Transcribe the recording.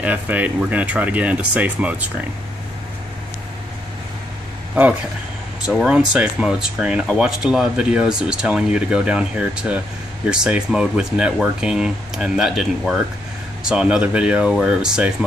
F8, and we're going to try to get into safe mode screen. Okay, so we're on safe mode screen. I watched a lot of videos that was telling you to go down here to your safe mode with networking, and that didn't work. Saw another video where it was safe mode.